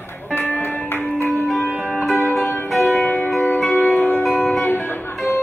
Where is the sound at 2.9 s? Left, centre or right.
Left.